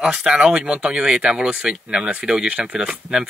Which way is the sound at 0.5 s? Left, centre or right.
Right.